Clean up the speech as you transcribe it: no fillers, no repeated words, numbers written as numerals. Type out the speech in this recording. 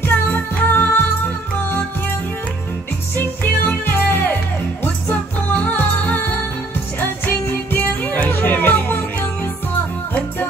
感谢美。